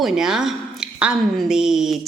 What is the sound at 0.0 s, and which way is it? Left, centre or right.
A woman's voice, centre.